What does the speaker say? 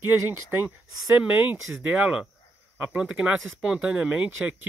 Aqui a gente tem sementes dela. A planta que nasce espontaneamente aqui.